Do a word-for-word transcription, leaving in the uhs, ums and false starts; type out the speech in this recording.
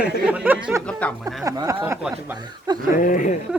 มันมันสูงกับต่ำอะนะขอกอดจังหวะเนี่ย